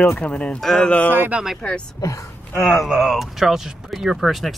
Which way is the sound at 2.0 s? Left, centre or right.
Left.